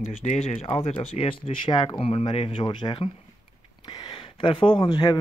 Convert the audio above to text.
Dus deze is altijd als eerste de sjaak, om het maar even zo te zeggen. Vervolgens hebben